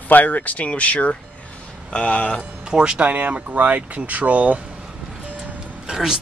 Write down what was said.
Fire extinguisher, Porsche Dynamic Ride Control. There's